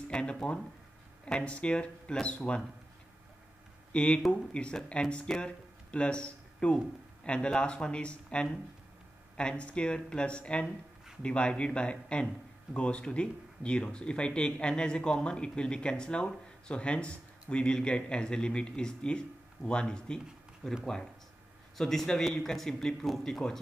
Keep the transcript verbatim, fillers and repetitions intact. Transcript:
n upon n square plus one. A two is n square plus two, and the last one is n n square plus n divided by n goes to the zero. So if I take n as a common, it will be cancelled out. So hence we will get as the limit is this one is the required. So this is the way you can simply prove the Cauchy.